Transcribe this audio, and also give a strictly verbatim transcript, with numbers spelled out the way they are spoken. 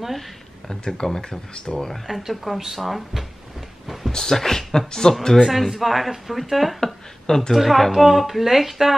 En toen kwam ik ze verstoren. En toen kwam Sam. Zeg, dat doe ik Met zijn niet. Zware voeten. Dat doe ik helemaal niet. Trap Op, lichten.